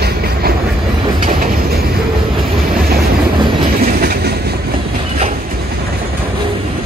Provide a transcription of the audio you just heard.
(no speech)